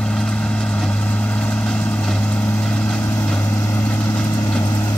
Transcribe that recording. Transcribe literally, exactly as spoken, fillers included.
(no speech)